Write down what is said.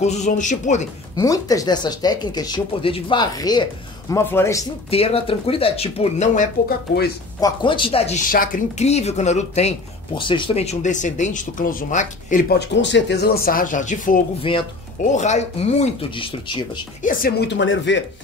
Usou no Shippuden. Muitas dessas técnicas tinham o poder de varrer uma floresta inteira na tranquilidade. Tipo, não é pouca coisa. Com a quantidade de chakra incrível que o Naruto tem, por ser justamente um descendente do clã Uzumaki, ele pode com certeza lançar rajadas de fogo, vento ou raio muito destrutivas. Ia ser muito maneiro ver.